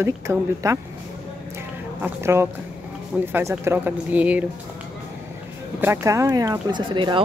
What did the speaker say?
De câmbio, tá? A troca, onde faz a troca do dinheiro. E pra cá é a Polícia Federal.